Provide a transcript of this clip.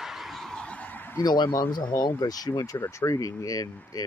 You know why mom's at home? Because she went trick-or-treating and